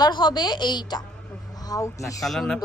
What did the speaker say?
হবে এইটা। ওয়াও, কি না, কালার না। সুন্দর।